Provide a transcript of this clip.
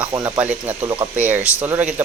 Ako napalit nga tulo ka pairs. Tulo ra gyud ka.